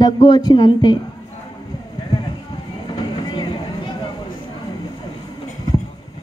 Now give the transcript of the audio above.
దగ్గు వచ్చింది అంతే.